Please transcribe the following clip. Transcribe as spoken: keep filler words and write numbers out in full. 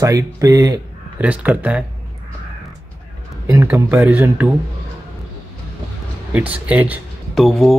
Side पे rest करता है in comparison to its edge, तो वो।